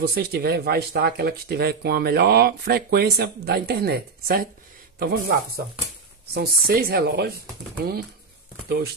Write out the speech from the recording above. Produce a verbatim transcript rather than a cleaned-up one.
Você estiver, vai estar aquela que estiver com a melhor frequência da internet, certo? Então vamos lá, pessoal. São seis relógios. Um, dois,